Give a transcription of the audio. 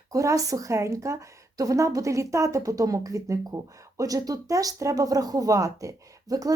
Кора сухенька, то вона буде літати по тому квітнику. Отже, тут теж треба врахувати.